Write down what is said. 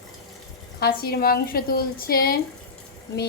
খাসির মাংস তুলছে।